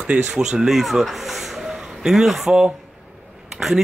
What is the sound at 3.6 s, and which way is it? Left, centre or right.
Speech, centre.